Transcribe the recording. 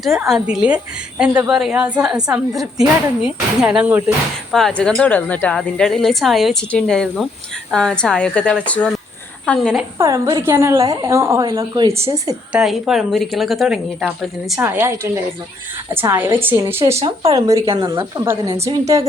അതിൽ എന്താ പറയുക, സംതൃപ്തി അടഞ്ഞ് ഞാനങ്ങോട്ട് പാചകം തുടർന്നിട്ട് അതിന്റെ ഇടയിൽ ചായ വെച്ചിട്ടുണ്ടായിരുന്നു. ചായയൊക്കെ തിളച്ചു വന്നു. അങ്ങനെ പഴം പൊരിക്കാനുള്ള ഓയിലൊക്കെ ഒഴിച്ച് സെറ്റായി പഴം പൊരിക്കലൊക്കെ തുടങ്ങിയിട്ട് അപ്പോഴത്തേന് ചായ ആയിട്ടുണ്ടായിരുന്നു. ചായ വെച്ചതിന് ശേഷം പഴം പൊരിക്കാൻ നിന്ന് 15 മിനിറ്റ്.